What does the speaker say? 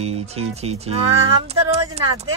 छी छी छी। हाँ, हम तो रोज नहाते।